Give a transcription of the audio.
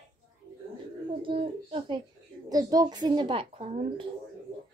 Okay, the dog's in the background.